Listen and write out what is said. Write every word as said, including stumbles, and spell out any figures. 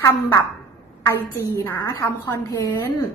ทำแบบ ไอ จี นะทำคอนเทนต์